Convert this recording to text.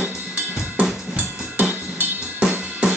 (no speech)